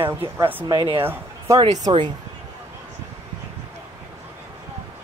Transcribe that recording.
Get WrestleMania 33.